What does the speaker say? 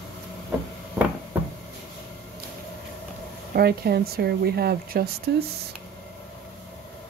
All right, Cancer, we have Justice.